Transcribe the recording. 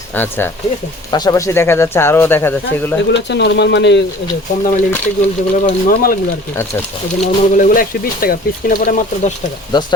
আচ্ছা, ঠিক আছে। পাশাপাশি দেখা যাচ্ছে আরো দেখা যাচ্ছে এগুলো। এগুলো হচ্ছে নরমাল, মানে এই যে কম দামে লিপস্টিক গুলো যেগুলো নরমাল গুলো আর কি। আচ্ছা আচ্ছা। এই যে নরমাল গুলো, এগুলো 120 টাকা পিস, কিনা পরে মাত্র 10 টাকা। 10।